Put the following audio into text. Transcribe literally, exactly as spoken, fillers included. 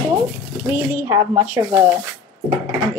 Don't really have much of a an